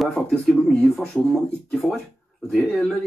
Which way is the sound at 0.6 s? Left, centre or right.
Centre.